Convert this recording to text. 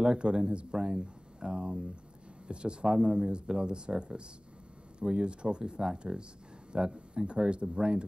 Electrode in his brain is just 5 millimeters below the surface. We use trophic factors that encourage the brain to